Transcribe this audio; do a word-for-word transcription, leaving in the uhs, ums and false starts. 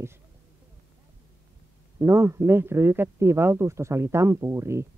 No, me tryykättii valtuustosali tampuurii.